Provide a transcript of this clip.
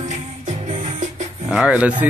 All right, let's see.